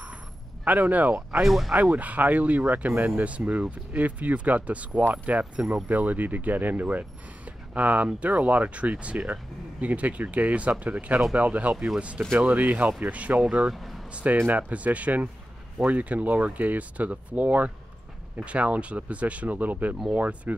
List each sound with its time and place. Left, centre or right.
0.7 s speech: right
1.4 s speech: centre
1.8 s speech: right
5.9 s speech: right
13.7 s a sound: centre
14.1 s speech: right